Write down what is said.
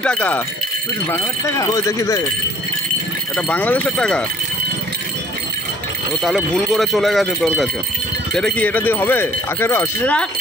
টাকা? বাংলার টাকা। কই দেখি দে, এটা বাংলাদেশের টাকা। ও তাহলে ভুল করে চলে গেছে তোর কাছে। এটা কি, এটা দিয়ে হবে আখের রস?